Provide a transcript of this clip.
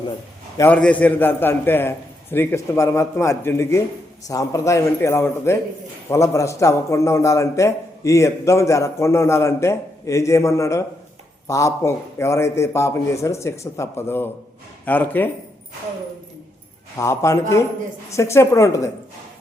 అన్నాడు. ఎవరు చేశారు ఇదంతా అంటే శ్రీకృష్ణ పరమాత్మ అర్జునుడికి సాంప్రదాయం అంటే ఎలా ఉంటుంది, కుల భ్రష్ట అవ్వకుండా ఉండాలంటే, ఈ యుద్ధం జరగకుండా ఉండాలంటే ఏం చేయమన్నాడు? పాపం ఎవరైతే పాపం చేశారో శిక్ష తప్పదు. ఎవరికి? పాపానికి శిక్ష ఎప్పుడు ఉంటుంది.